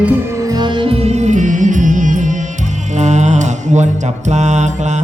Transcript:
อน ลากวนจับปลากลา